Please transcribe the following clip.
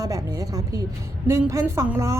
แบบนี้นะคะพี่ 1,200